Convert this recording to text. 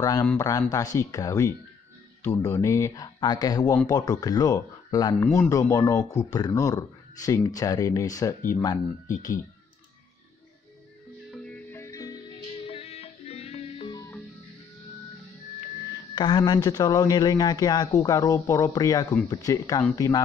Ora mrantasi gawe. Tundhone akeh wong padha gela lan ngundhamana gubernur sing jarene seiman iki. Kahanan cecala ngelingake aku karo para priyagung becik kang.